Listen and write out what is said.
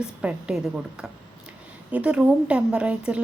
Spread ചെയ്ത് കൊടുക്കുക. ഇത് റൂം ടെമ്പറേച്ചറിൽ.